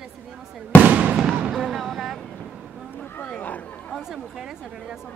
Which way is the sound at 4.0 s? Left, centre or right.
Centre.